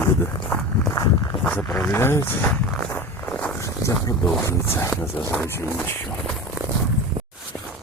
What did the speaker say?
Люди заправляють. Життя продовжується, незважаючи ні на що.